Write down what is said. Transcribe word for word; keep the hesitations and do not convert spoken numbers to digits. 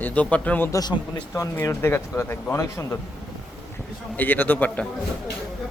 এই দোপাট্টার মধ্যে সম্পূর্ণ স্টোন মিরর দিয়ে কাজ করা থাকবে, অনেক সুন্দর। এই যেটা দোপাট্টা।